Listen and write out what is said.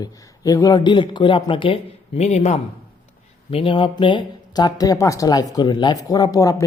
এগুলো ডিলিট করে আপনাকে মিনিমাম আপনি 4 থেকে 5টা লাইভ করবেন। লাইভ করার পর আপনি